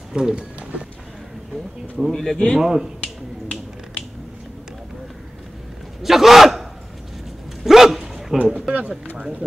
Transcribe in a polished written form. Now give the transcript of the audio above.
लगी। शकूर। रुक।